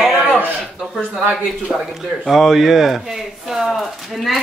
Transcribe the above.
No. The person that I gave to gotta give theirs. Oh yeah. Okay, so the next.